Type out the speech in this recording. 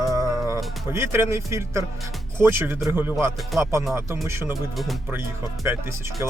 повітряний фільтр. Хочу відрегулювати клапана, тому що новий двигун проїхав 5000 км.